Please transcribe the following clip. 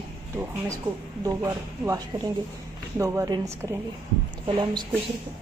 तो हम इसको दो बार वॉश करेंगे, दो बार रिंस करेंगे। तो पहले हम इसको सिर्फ।